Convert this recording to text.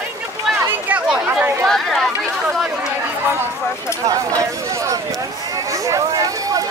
I didn't get one.